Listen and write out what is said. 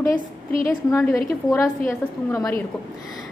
Days 3 days முன்னாடி வரைக்கும் 4 hours 3 hours தூங்குற மாதிரி இருக்கும்.